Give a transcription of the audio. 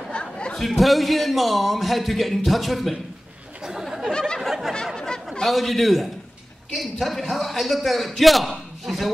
Supposing Mom had to get in touch with me. How would you do that? Get in touch with how? I looked at her, Jill. She said,